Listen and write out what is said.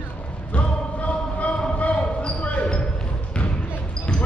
Go, go, go, go. 3.